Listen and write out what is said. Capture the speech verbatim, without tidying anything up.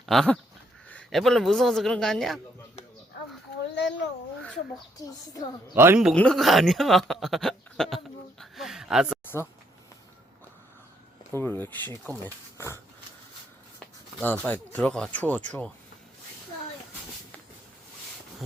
아? 애벌레 무서워서 그런 거 아니야? 아, 벌레는 엄청 먹기 싫어. 아니, 먹는 거 아니야. 알았어. 얼굴 왜 이렇게 시꺼매? 나 빨리 들어가. 추워, 추워.